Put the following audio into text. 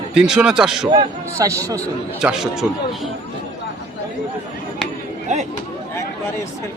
300 না 400? 440। 440। একবারে।